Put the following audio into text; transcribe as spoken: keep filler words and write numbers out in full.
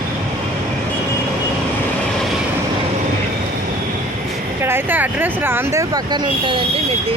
ఇక్కడైతే అడ్రస్ రామ్దేవ్ పక్కన ఉంటుందండి. మీరు.